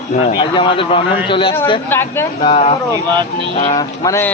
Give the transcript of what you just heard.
এই যে আমাদের ব্রাহ্মণ চলে আসছে। তা, মানে।